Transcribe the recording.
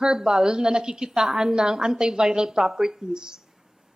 Herbal na nakikitaan ng antiviral properties.